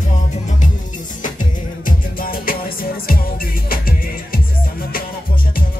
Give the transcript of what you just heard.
Call for my crew is sticking. Talking about a party, said it's gonna be cracking. Since I'm not trying to push, I tell 'em.